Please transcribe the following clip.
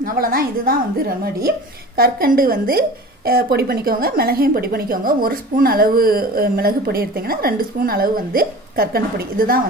அவ்வளோதான். இதுதான் வந்து ரெமடி. கற்கண்டு வந்து பொடி பண்ணிக்கோங்க, மிளகையும் பொடி பண்ணிக்கோங்க. ஒரு ஸ்பூன் அளவு மிளகு பொடி எடுத்திங்கன்னா 2 ஸ்பூன் அளவு வந்து கற்கண்டு பொடி. இதுதான்.